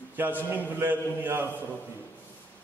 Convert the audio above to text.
Και ας μην βλέπουν οι άνθρωποι.